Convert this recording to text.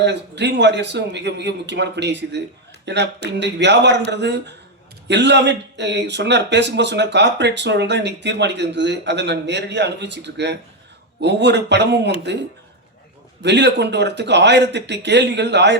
Dream வாரியர்ஸும் மிக மிக முக்கியமான பணியை செய்யுது. ஏன்னா இன்றைக்கு வியாபாரன்றது எல்லாமே சொன்னார், பேசும்போது சொன்னார், கார்ப்பரேட் சூழல் தான் இன்றைக்கி தீர்மானிக்குதுன்றது. அதை நான் நேரடியாக அனுபவிச்சுட்டு இருக்கேன். ஒவ்வொரு படமும் வந்து வெளியில் கொண்டு வரத்துக்கு 1008 கேள்விகள்,